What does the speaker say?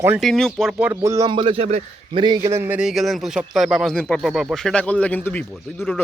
Continue পরপর বললাম বলেছে এবারে মেরেই গেলেন মেরেই গেলেন প্রতি সপ্তাহে বা 5 দিন পর পর পর পর, সেটা করলে কিন্তু বিপদ। ওই দুটো।